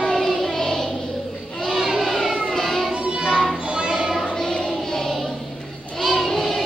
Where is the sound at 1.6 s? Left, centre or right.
Centre.